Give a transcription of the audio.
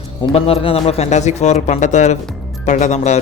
മുമ്പെന്ന് പറഞ്ഞാൽ നമ്മൾ fantastic four പണ്ടത്തെ പഴയ നമ്മുടെ.